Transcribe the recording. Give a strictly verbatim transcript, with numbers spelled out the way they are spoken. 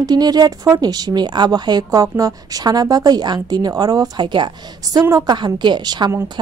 Tini Red Fort ni simi abohai kokno sana bagwi ang tini oro phaika chwngno kaham khe samung.